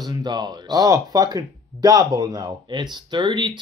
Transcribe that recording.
Oh, fucking double now. It's 32.